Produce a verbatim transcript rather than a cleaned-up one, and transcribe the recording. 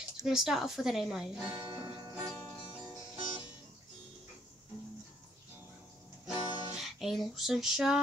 So we're going to start off with an A minor. Ain't no sunshine.